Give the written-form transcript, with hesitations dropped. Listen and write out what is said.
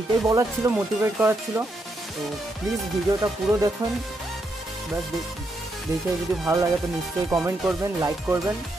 এটাই বলার ছিল, মোটিভেট করার ছিল। তো প্লিজ ভিডিওটা পুরো দেখুন, ব্যাস দেখে যদি ভালো লাগে তো নিশ্চয়ই কমেন্ট করবেন, লাইক করবেন।